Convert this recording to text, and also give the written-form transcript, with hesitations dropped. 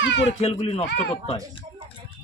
কী করে খেলগুলি নষ্ট করতে হয়।